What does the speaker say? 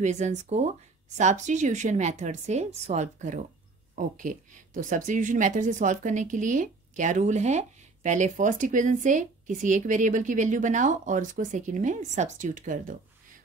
Equations को substitution method से solve करो। ओके, तो सब्स्टिट्यूशन मेथड से सॉल्व करने के लिए क्या रूल है? पहले फर्स्ट इक्वेशन से किसी एक वेरिएबल की वैल्यू बनाओ और उसको सेकंड में सब्स्टिट्यूट कर दो।